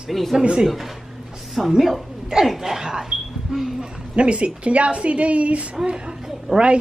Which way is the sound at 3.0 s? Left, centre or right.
Centre.